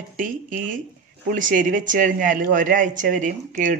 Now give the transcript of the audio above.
ഈ പുളിശ്ശേരി വെച്ച് കഴിഞ്ഞാൽ ഒരാഴ്ച വരെയും കേട്.